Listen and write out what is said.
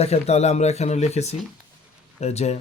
দেখেন, তাহলে আমরা এখানে লিখেছি যে।